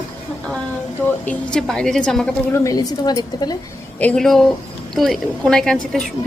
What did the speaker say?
তো এই যে বাইরে যে জামা কাপড়গুলো মেলেছি তোমরা দেখতে পেলে, এগুলো তো কোনায় কাঞ্চিতে।